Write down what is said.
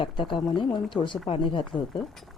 लागता कामा नये म्हणून मी थोडंसं पाणी घातलं होतं.